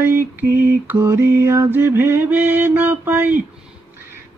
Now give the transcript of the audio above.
কি করি আজ ভেবে না পাই।